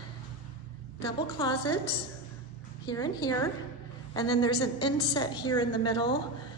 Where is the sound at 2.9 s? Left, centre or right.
Centre.